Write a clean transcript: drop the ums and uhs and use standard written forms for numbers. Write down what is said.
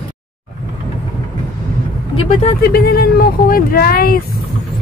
Di ba dati binilan mo ko with rice?